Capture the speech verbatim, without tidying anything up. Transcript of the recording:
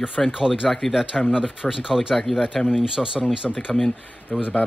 Your friend called exactly that time, another person called exactly that time, and then you saw suddenly something come in that was about